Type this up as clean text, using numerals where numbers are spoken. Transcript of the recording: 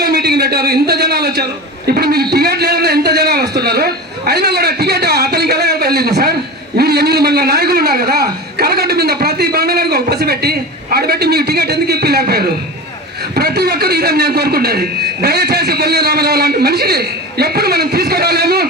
Meeting పెట్టారు, ఇంత జనాలు వచ్చారు. ఇప్పుడు మీకు టికెట్ లేదన్నా ఎంత జనాలు వస్తున్నారు, అయినా కూడా టికెట్ అతనికి ఎలా వెళ్ళింది సార్? మీరు 8 మంది నాయకులు ఉన్నారు కదా, కరకట్ట మీద ప్రతి మండలానికి ఒక బస్సు పెట్టి ఆడబెట్టి మీకు టికెట్ ఎందుకు ఇప్పలేకపోయారు? ప్రతి ఒక్కరు ఇదని నేను కోరుకుంటేది. దయచేసి బొల్లి రామారావు లాంటి మనిషిని ఎప్పుడు మనం తీసుకురాలేము.